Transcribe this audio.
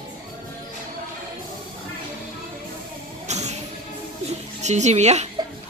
진심이야?